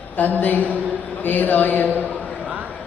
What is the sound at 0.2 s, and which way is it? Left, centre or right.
A man's voice, left.